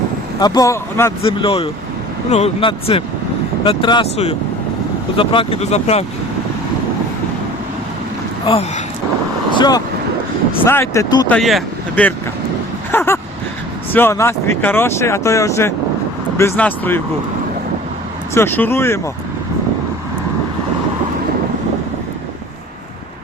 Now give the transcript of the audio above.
Або над землею. Ну, над цим. Над трасою. До заправки, до заправки. Ох. Все. Знаєте, тут є дирка. Все, настрій хороший, а то я вже без настрою був. Все, шуруємо.